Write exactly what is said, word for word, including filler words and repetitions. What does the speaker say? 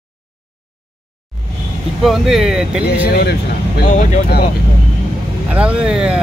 இப்போ வந்து television okay okay அதாவது.